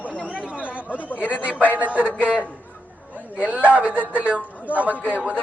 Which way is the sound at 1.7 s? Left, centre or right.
Right.